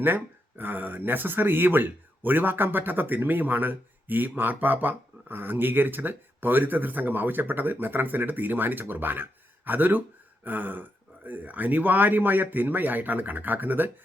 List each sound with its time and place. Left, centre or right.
0.0 s speech: right